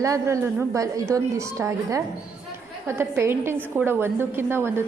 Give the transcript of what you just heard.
ಎಲ್ಲದರಲ್ಲೂ ಇದೊಂದು ಇಷ್ಟ ಆಗಿದೆ. ಮತ್ತು ಪೇಂಟಿಂಗ್ಸ್ ಕೂಡ ಒಂದಕ್ಕಿಂತ ಒಂದು.